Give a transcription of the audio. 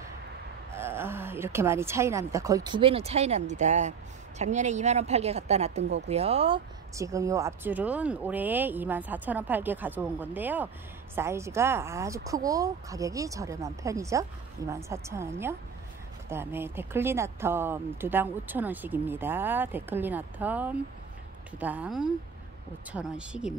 이렇게 많이 차이 납니다. 거의 두 배는 차이 납니다. 작년에 2만원 팔게 갖다 놨던 거고요. 지금 요 앞줄은 올해 24,000원 팔게 가져온 건데요. 사이즈가 아주 크고 가격이 저렴한 편이죠. 24,000원이요. 그 다음에 데클리나텀 두당 5,000원씩입니다. 데클리나텀 두당 5,000원씩입니다.